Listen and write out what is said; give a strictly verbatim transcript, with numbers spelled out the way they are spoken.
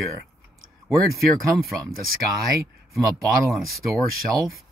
Where had fear come from? The sky? From a bottle on a store shelf?